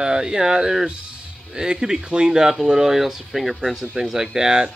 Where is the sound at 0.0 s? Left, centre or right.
Right.